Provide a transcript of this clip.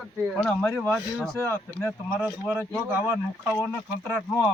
પણ અમારી વાત એવી છે, તમે તમારા દ્વારા કહો કે આવા નુખાઓને કંતરાટ ન.